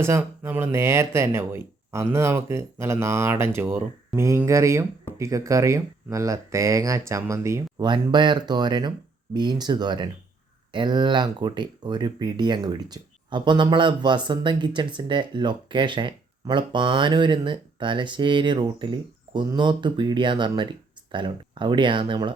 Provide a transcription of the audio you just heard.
ദിവസം നമ്മൾ നേരത്തെ തന്നെ പോയി. അന്ന് നമുക്ക് നല്ല നാടൻ ചോറും മീൻകറിയും പൊട്ടിക്കറിയും നല്ല തേങ്ങാ ചമ്മന്തിയും വൻപയർ തോരനും ബീൻസ് തോരനും എല്ലാം കൂട്ടി ഒരു പിടി അങ്ങ് പിടിച്ചു. അപ്പോൾ നമ്മളെ വസന്തം കിച്ചൺസിൻ്റെ ലൊക്കേഷൻ നമ്മളെ പാനൂരിൽ നിന്ന് തലശ്ശേരി റൂട്ടിൽ കുന്നോത്ത് പീടിക എന്ന് പറഞ്ഞൊരു സ്ഥലമുണ്ട്. അവിടെയാണ് നമ്മളെ.